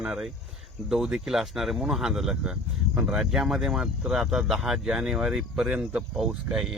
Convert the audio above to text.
आहे, दव देखील असणार आहे, म्हणून हा अंदाज लागतो. पण राज्यामध्ये मात्र आता 10 जानेवारीपर्यंत पाऊस काय.